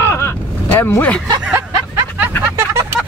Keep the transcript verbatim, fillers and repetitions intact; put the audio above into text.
É muito...